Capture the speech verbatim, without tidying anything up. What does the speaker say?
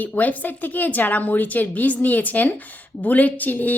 Website থেকে যারা মরিচের বীজ নিয়েছেন, বুলেট চিলি।